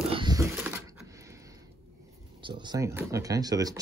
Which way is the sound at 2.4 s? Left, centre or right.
Centre.